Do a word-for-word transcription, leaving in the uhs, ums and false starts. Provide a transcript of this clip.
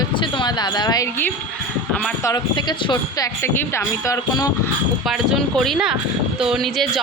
হচ্ছে তোমার দাদাভাইয়ের গিফট, আমার তরফ থেকে ছোট্ট একটা গিফট। আমি তো আর কোনো উপার্জন করি না, তো নিজের।